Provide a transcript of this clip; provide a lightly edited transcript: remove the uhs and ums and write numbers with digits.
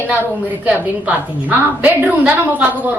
என்ன ரூம் இருக்கு அப்படின்னு பாத்தீங்கன்னா பெட்ரூம் தான் நம்ம பார்க்க போறோம்.